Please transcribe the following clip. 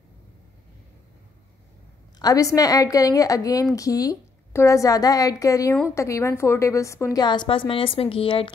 अब इसमें ऐड करेंगे अगेन घी, थोड़ा ज़्यादा ऐड कर रही हूँ, तकरीबन 4 टेबलस्पून के आसपास मैंने इसमें घी ऐड।